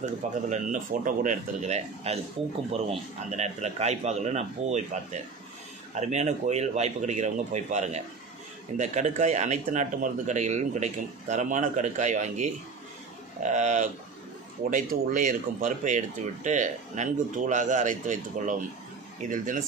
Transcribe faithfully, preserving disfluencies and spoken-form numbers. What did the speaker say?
அதுக்கு பக்கத்தில் நின்று ஃபோட்டோ கூட எடுத்திருக்கிறேன். அது பூக்கும் பருவம். அந்த நேரத்தில் காய் பார்க்கல, நான் பூவை பார்த்தேன். அருமையான கோயில். வாய்ப்பு கிடைக்கிறவங்க போய் பாருங்கள். இந்த கடுக்காய் அனைத்து நாட்டு மருந்து கடைகளிலும் கிடைக்கும். தரமான கடுக்காய் வாங்கி உடைத்து உள்ளே இருக்கும் பருப்பை எடுத்துவிட்டு நன்கு தூளாக அரைத்து வைத்துக்கொள்ளவும். இதில் தினசரி.